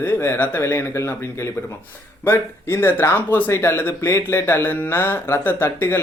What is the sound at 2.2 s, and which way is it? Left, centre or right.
Speech, left.